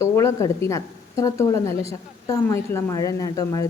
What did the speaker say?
കടുത്തിന്, അത്രത്തോളം നല്ല ശക്തമായിട്ടുള്ള മഴ തന്നെ കേട്ടോ. മഴ.